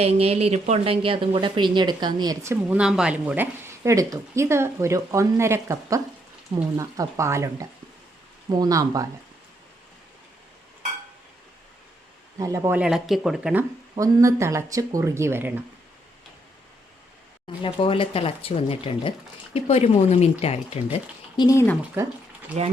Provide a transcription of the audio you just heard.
തേങ്ങയിൽ ഇരിപ്പുണ്ടെങ്കിൽ അതും കൂടെ പിഴിഞ്ഞെടുക്കാമെന്ന് വിചാരിച്ച് മൂന്നാം പാലും കൂടെ എടുത്തു. ഇത് ഒരു 1.5 കപ്പ് പാലുണ്ട്, മൂന്നാം പാൽ. നല്ലപോലെ ഇളക്കി കൊടുക്കണം. ഒന്ന് തിളച്ച് കുറുകി വരണം. നല്ലപോലെ തിളച്ച് വന്നിട്ടുണ്ട്. ഇപ്പോൾ ഒരു 3 മിനിറ്റ് ആയിട്ടുണ്ട്. ഇനി നമുക്ക്